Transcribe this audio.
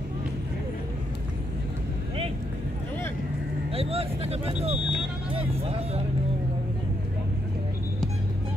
Ahí voy, se está cambiando.